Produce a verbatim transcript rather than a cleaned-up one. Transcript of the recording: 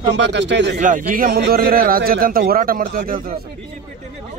ತುಂಬಾ ಕಷ್ಟ ಇದೆ. ಇಲ್ಲ, ಹೀಗೆ ಮುಂದುವರೆದ್ರೆ ರಾಜ್ಯಾದ್ಯಂತ ಹೋರಾಟ ಮಾಡ್ತೀವಿ ಅಂತ ಹೇಳ್ತಾರೆ ಸರ್.